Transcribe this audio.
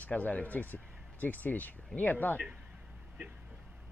Сказали, в текстильщиках. Нет, но.